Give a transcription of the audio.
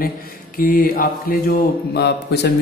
कि आपके लिए जो आप कोई सा।